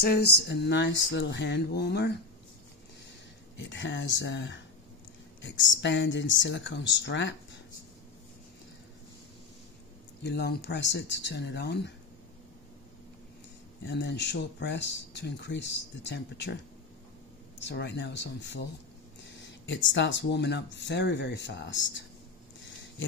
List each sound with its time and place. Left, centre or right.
0.0 s speech: left
3.5 s speech: left
10.2 s speech: left
13.8 s speech: left
17.6 s speech: left